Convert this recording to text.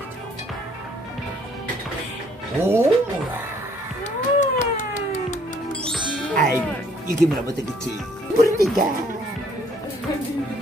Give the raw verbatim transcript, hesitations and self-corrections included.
Oh, I'm Yukimura Motokichi. Bertiga.